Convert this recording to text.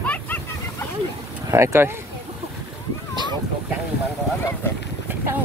Hai cây.